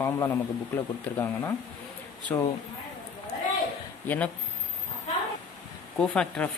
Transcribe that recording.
formula நமக்கு புக்கில் கொடுத்துருக்காங்கன்னா, ஸோ என்ன கோஃபேக்டர் ஆஃப்